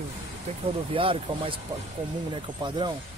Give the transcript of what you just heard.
O tanque rodoviário, que é o mais comum, né, que é o padrão,